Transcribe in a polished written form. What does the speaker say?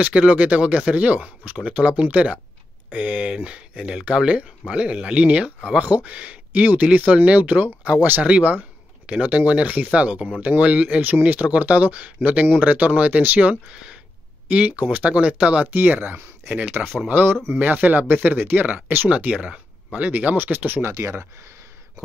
¿Qué es lo que tengo que hacer yo? Pues conecto la puntera en el cable, ¿vale? En la línea, abajo, y utilizo el neutro, aguas arriba, que no tengo energizado. Como tengo el suministro cortado, no tengo un retorno de tensión, y como está conectado a tierra en el transformador, me hace las veces de tierra. Es una tierra, ¿vale? Digamos que esto es una tierra.